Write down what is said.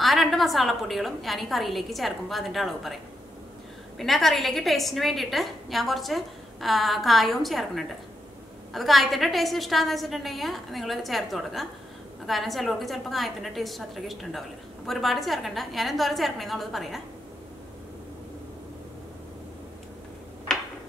ആ രണ്ട് മസാലപ്പൊടികളും ഞാൻ ഈ കറിയിലേക്ക് ചേർക്കുമ്പോൾ അതിന്റെ അളവ് പറയാം. പിന്നെ ആ കറിയിലേക്ക് ടേസ്റ്റിന് വേണ്ടിയിട്ട് ഞാൻ കുറച്ച് കായവും ചേർക്കുന്നുണ്ട്. അത് കായത്തിന്റെ ടേസ്റ്റ് ഇഷ്ടമാണെന്ന് വെച്ചിട്ടുണ്ടെങ്കിൽ നിങ്ങൾ ചേർത്ത് കൊടുക്കുക. കാരണം ചിലർക്ക് ചിലപ്പോൾ കായത്തിന്റെ ടേസ്റ്റ് അത്രയ്ക്ക് ഇഷ്ടമുണ്ടാവില്ല. അപ്പോൾ ഒരുപാട് ചേർക്കണ്ട, ഞാൻ എന്തോരം ചേർക്കണമെന്നുള്ളത് പറയാം.